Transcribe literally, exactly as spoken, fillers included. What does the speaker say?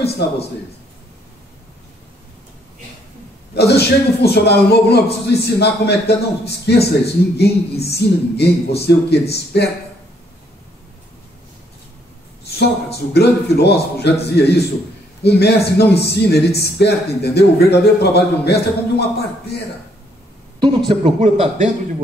Ensinar vocês. Às vezes chega um funcionário novo, não, eu preciso ensinar como é que tá. Não, esqueça isso. Ninguém ensina ninguém. Você o que? Desperta. Sócrates, o grande filósofo, já dizia isso. Um mestre não ensina, ele desperta, entendeu? O verdadeiro trabalho de um mestre é como de uma parteira. Tudo que você procura está dentro de você.